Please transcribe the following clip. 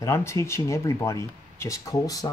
But I'm teaching everybody, just call